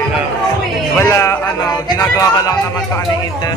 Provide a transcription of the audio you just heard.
Wala, ano, ginagawa ko lang naman kung ano yung interest.